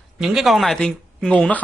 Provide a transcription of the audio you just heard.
Những cái con này thì nguồn nó.